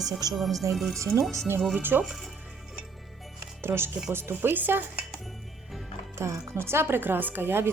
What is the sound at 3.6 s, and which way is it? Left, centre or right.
Speech, right.